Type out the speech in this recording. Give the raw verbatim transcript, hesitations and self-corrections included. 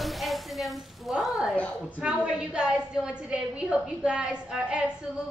S and M Squad. How are you guys doing today? We hope you guys are absolutely